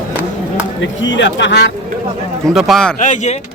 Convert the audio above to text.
কি পাহাড়। কোনটা পাহাড়? এই যে।